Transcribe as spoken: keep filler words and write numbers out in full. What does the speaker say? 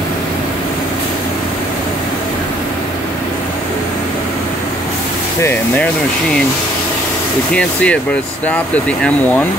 Okay, and there the machine, we can't see it, but it stopped at the M one.